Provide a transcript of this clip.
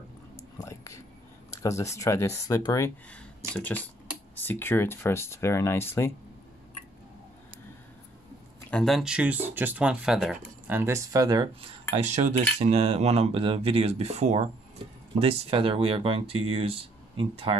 Like, because this thread is slippery, so just secure it first very nicely. And then choose just one feather. And this feather, I showed this in one of the videos before. This feather we are going to use entire.